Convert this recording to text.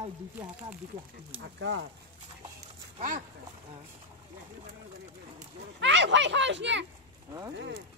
এই ভয় খাওয়াস না।